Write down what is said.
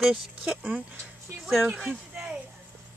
This kitten. So.